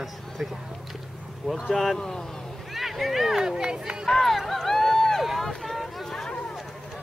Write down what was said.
Take it. Well done.